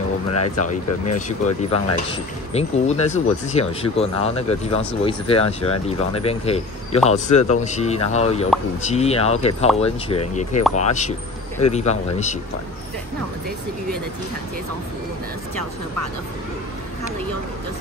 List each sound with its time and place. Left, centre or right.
0.3 s speech: left
2.5 s speech: centre